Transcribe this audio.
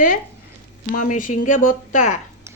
মামি সিঙ্গে ভর্তা।